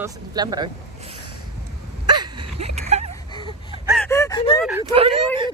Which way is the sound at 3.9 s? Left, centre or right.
Centre.